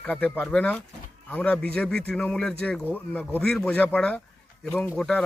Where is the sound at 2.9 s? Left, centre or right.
Left.